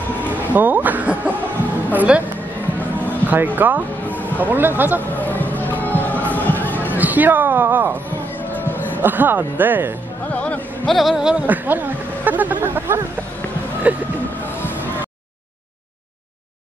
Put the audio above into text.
어? 갈래? 갈까? 가볼래? 가자. 싫어. 아, 안 돼. 가자, 가자, 가자, 가자, 가자, 가자.